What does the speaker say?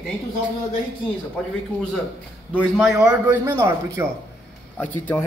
Tem que usar o DR15, pode ver que usa dois maior, dois menor, porque ó, aqui tem um